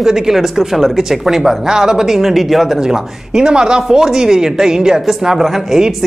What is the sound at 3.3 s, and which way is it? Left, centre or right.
Speech, centre.